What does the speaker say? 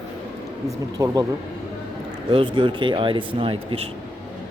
İzmir Torbalı Özgörkey ailesine ait bir